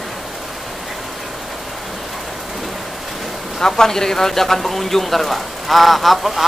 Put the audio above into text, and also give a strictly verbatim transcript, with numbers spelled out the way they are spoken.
Kapan kira-kira ledakan pengunjung ntar, Pak? H, H,